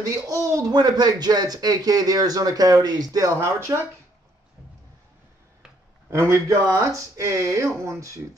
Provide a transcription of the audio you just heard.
The old Winnipeg Jets, aka the Arizona Coyotes, Dale Hawerchuk. And we've got a 1, 2,